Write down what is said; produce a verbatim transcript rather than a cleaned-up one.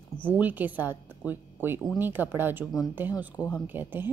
वूल के साथ कोई कोई ऊनी कपड़ा जो बुनते हैं उसको हम कहते हैं।